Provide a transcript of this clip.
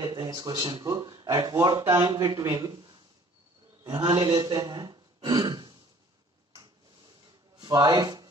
लेते हैं इस क्वेश्चन को। At what time between, यहां ले लेते हैं 5।